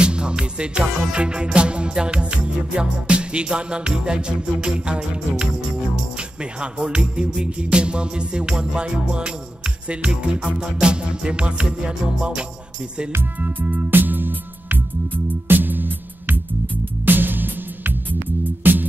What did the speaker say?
Come me say Jah come be me guide and savior. He gonna lead I through the way I know. Me ha go lick the wicked them and me say one by one. Say little after that, them a say me a number one. Me say.